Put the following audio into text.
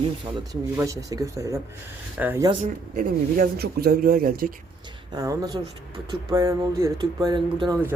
Uyum sağladı. Şimdi yuva içinde size göstereceğim. Yazın dediğim gibi yazın çok güzel videolar gelecek. Ondan sonra şu Türk bayrağının olduğu yere Türk bayrağını buradan alacağım.